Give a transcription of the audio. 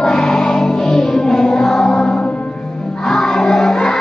Where do you belong? I will.